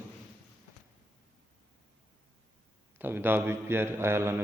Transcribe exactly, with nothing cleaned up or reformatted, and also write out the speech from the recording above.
Tabii daha büyük bir yer ayarlanabilir.